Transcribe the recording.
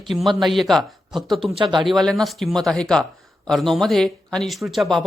किंमत नाहीये का? फक्त तुमच्या गाडीवाल्यांनाच किंमत आहे का? अर्णवमध्ये आणि इशूच्या बाबा.